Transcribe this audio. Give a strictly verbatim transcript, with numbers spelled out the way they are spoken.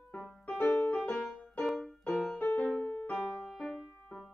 (no speech)